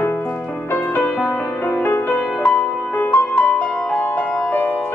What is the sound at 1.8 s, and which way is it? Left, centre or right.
Music, left.